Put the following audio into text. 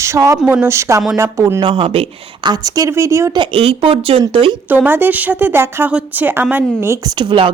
সব মনস্কামনা পূর্ণ হবে। আজকের ভিডিওটা এই পর্যন্তই। তোমাদের সাথে দেখা হচ্ছে আমার নেক্সট ভ্লগ।